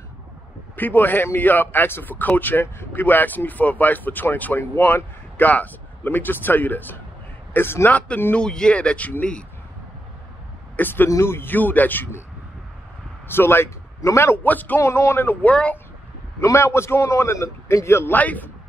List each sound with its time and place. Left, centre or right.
0.7 s a man's voice: left
8.4 s speech: centre
10.8 s a man's voice: left
11.1 s a man's voice: left
13.3 s a man's voice: left
14.4 s a man's voice: left
14.8 s a man's voice: left
15.4 s a man's voice: centre
16.3 s a man's voice: left
18.1 s a man's voice: left